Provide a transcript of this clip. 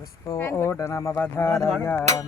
స్ఫోటనమవధారయామి.